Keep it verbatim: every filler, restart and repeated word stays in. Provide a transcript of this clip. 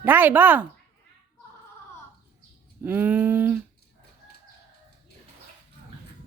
ได้บ่ อืม